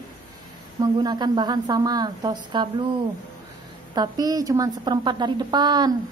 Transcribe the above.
Menggunakan bahan sama Tosca Blue, tapi cuman seperempat dari depan.